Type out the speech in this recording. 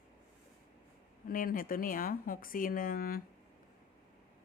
เน้นให้ตัวนี้เอา 641